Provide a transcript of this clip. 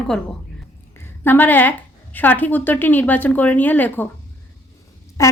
করব। নাম্বার 1, সঠিক উত্তরটি নির্বাচন করে নিয়ে লেখো।